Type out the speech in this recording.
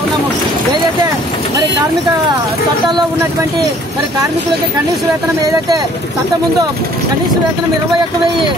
ఏదైతే మరి కార్మిక చట్టాల్లో ఉన్నటువంటి మరి కార్మికులకి కనీస వేతనం ఏదైతే చట్టం ఉందో కనీస వేతనం 21,000.